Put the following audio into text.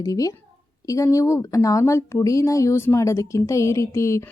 ಇದ್ದೀವಿ. ಈಗ ನೀವು ನಾರ್ಮಲ್ ಪುಡಿನ ಯೂಸ್ ಮಾಡೋದಕ್ಕಿಂತ ಈ ರೀತಿ.